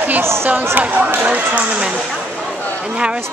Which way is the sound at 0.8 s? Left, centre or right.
Right.